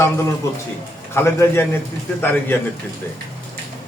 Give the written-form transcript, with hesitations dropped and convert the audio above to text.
আন্দোলন করছি খালেদা জিয়ার নেতৃত্বে, তারেক জিয়ার নেতৃত্বে।